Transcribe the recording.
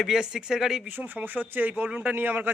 BS6-এর গাড়ি ভীষণ সমস্যা হচ্ছে, এই প্রবলেমটা নিয়ে আমার কাছে।